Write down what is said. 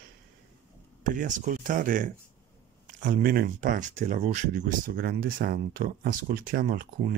Per riascoltare almeno in parte la voce di questo grande santo, ascoltiamo alcune